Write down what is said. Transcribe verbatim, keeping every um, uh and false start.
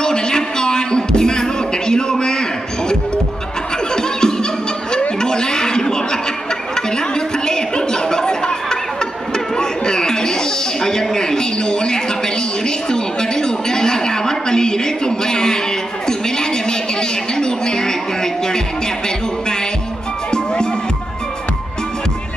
เดี๋ยวรับก่อน อีมาโลแต่อีโลมา อีโมล่า อีโมล่า ไปรับยศทะเลผู้เดียวดอก เอา เอายังไง ให้หนูน่ะเขาไปรีอยู่ในสุ่มก็ได้ลูกได้ ลาดาวัดปรีได้จุ่มมา ถึงเวลาเดี๋ยวแม่จะเรียกนะลูกนะ จ้าจ้า จ้าจ้าไปลูกไป